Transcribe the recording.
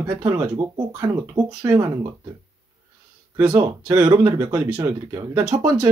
패턴을 가지고 꼭 하는 것, 꼭 수행하는 것들. 그래서 제가 여러분들한테 몇 가지 미션을 드릴게요. 일단 첫 번째.